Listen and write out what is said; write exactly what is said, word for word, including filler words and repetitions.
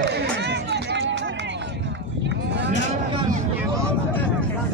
Bramkarz nie.